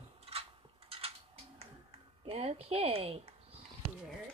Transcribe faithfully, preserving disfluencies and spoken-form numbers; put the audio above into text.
Okay. Here.